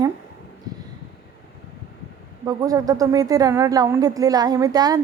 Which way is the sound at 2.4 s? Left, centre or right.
Centre.